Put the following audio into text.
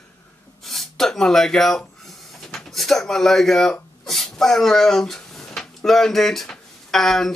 Stuck my leg out, span round, landed, and